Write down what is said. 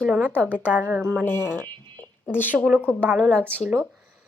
না, তবে তার মানে দৃশ্যগুলো খুব ভালো লাগছিল।